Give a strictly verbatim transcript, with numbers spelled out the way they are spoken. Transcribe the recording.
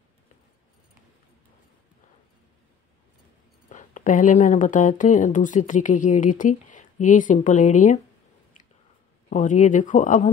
तो पहले मैंने बताया थे दूसरी तरीके की एड़ी थी, ये सिंपल एड़ी है। और ये देखो अब हम।